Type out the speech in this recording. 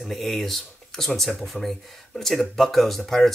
And the A's. This one's simple for me. I'm going to say the Buccos, the Pirates.